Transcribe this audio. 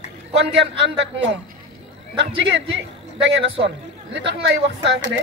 Kon ngeen ànd ak moom, ndax jigéen ji da ngeen a sonn. Li tax may wax sànq ne.